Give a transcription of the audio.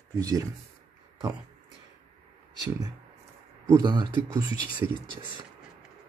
120. Tamam. Şimdi buradan artık cos 3x'e geçeceğiz.